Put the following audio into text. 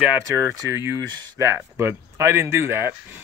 Adapter to use that, but I didn't do that.